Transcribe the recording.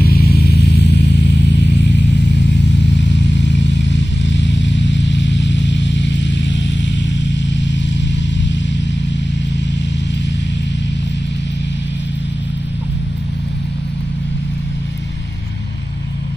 (no speech)